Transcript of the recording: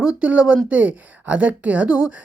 ಬರುತ್ತಿಲ್ಲವಂತೆ. ಅದಕ್ಕೆ ಅದು.